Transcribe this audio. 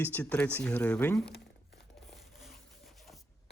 230 гривень.